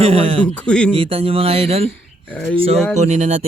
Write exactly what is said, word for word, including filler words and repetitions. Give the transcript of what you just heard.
Yung queen. Kita nyo mga idol. Ayan. So kunin na natin.